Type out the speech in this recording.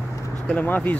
مشكلة ما في.